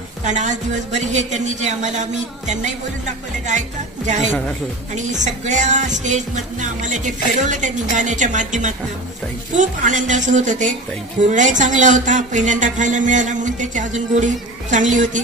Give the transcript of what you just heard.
कारण आज दिवसभर हे त्यांनी जे आम्हाला, मी त्यांनाही बोलून दाखवलं गायक जे आहेत आणि सगळ्या स्टेजमधनं आम्हाला जे फिरवलं त्यांनी गाण्याच्या माध्यमातून, खूप आनंदाचं होत होते. हुरडाही चांगला होता, पहिल्यांदा खायला मिळाला म्हणून त्याची अजून गोडी चांगली होती.